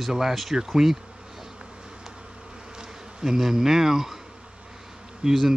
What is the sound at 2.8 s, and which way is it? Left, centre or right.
Bee, right.